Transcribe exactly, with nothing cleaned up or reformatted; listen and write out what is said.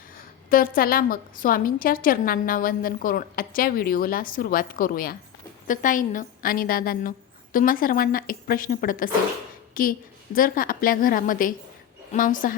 तर चला मग स्वामींच्या चरणांना वंदन करून आजच्या व्हिडिओला सुरुवात करूया. तर ताईंनो आणि दादांनो, तुम्हा सर्वांना एक प्रश्न पडत असेल की जर का आपल्या घरामध्ये मांसाहार.